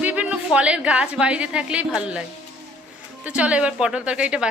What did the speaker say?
বিভিন্ন ফলের গাছ বাড়িতে থাকলেই ভালো লাগে। তো চলো এবার পটল তরকারিটা।